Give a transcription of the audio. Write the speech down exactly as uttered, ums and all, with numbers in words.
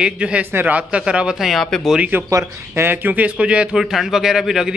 एक जो है इसने रात का करा हुआ था यहाँ पे बोरी के ऊपर, क्योंकि इसको जो है थोड़ी ठंड वगैरह भी लग रही।